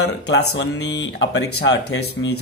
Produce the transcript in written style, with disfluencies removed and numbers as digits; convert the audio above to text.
Class 1ની આ પરીક્ષા 28મી.